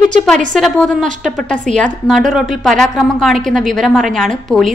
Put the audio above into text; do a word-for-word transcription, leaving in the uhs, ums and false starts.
പരിസരബോധം നഷ്ടപ്പെട്ട സിയാദ് നടുറോട്ടിൽ പരാക്രമം കാണിക്കുന്ന വിവരമറിഞ്ഞാണ് പോലീസ്.